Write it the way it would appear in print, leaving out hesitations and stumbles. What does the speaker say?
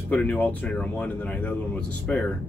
Put a new alternator on one, and then the other one was a spare.